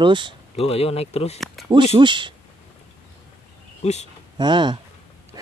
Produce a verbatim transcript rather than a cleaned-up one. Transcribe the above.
Terus. Lu ayo naik terus. Us us. Us. Nah.